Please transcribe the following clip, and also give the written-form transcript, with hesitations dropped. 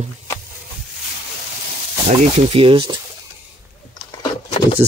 I get confused. It's the